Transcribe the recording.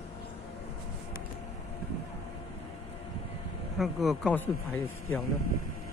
那个告示牌讲的。